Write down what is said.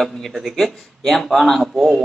அப்படின்னு கேட்டதுக்கு, ஏன்பா நாங்கள் போவோம்.